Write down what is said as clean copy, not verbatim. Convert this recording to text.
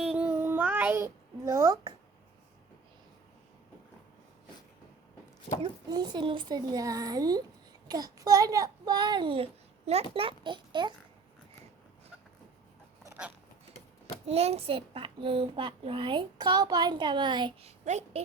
ไม่ ลุก ลูกนี้สนุกสนานกับเพื่อนบ้านนัดนะเอ๊ะเอ๊ะ เล่นเสร็จปะหนึ่งปะไหนเข้าบ้านทำไมไม่